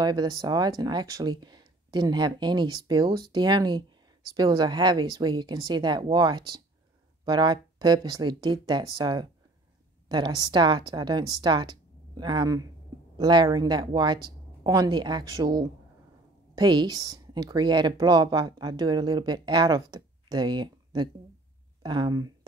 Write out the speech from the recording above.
Over the sides, and I actually didn't have any spills. The only spills I have is where you can see that white, but I purposely did that so that I don't start layering that white on the actual piece and create a blob. I do it a little bit out of the